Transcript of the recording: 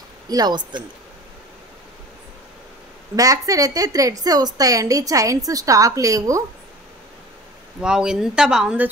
ఇలా వస్తుంది. Back side అయితే థ్రెడ్సే వస్తాయండి, చైన్స్ స్టాక్ లేవు. వావ్, ఎంత బాగుందో.